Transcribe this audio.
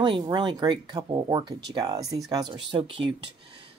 Really, really great couple of orchids, you guys. These guys are so cute.